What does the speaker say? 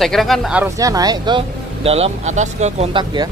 Saya kira kan arusnya naik ke dalam atas ke kontak ya.